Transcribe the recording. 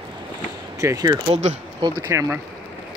Okay, here, hold the camera.